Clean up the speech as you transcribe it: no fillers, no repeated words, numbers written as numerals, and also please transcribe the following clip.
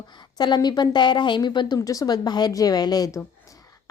चला, मी पण तयार आहे, मी पण तुमच्यासोबत बाहेर जेवायला येतो.